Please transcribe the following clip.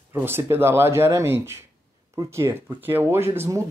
Para você pedalar diariamente. Por quê? Porque hoje eles